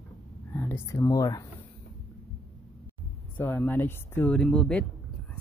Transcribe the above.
And there's still more. So I managed to remove it.